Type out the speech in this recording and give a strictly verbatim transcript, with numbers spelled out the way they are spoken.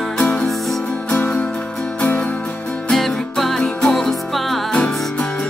Everybody hold a spot.